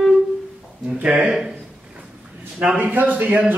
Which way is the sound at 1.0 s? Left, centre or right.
Centre.